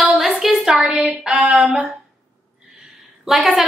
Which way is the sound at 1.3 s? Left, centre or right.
Right.